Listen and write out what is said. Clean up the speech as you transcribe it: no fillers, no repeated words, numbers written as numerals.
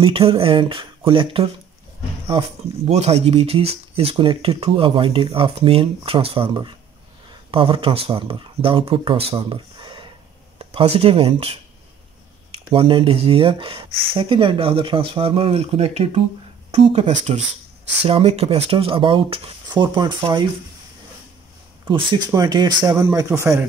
Emitter and collector of both IGBTs is connected to a winding of main transformer, power transformer, the output transformer. The positive end, one end is here. Second end of the transformer will connect it to two capacitors, ceramic capacitors about 4.5 to 6.87 microfarad.